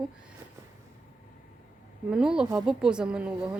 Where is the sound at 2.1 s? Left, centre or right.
Centre.